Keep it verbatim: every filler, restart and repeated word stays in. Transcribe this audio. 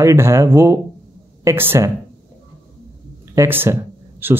है वो x है, x है। सो।